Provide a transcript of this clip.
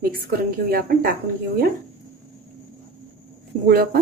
Mix करून घेऊया आपण, टाकून घेऊया. गुळ पण.